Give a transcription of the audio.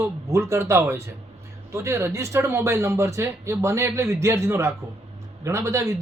ભૂલ કરતા હોય છે. તો જે registered mobile number છે એ બને એટલે વિદ્યાર્થીનો રાખવો. ઘણા બધા.